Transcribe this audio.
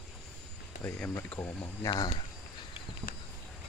Đây em lại có móng nhà.